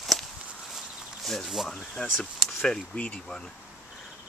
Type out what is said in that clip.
There's one. That's a fairly weedy one.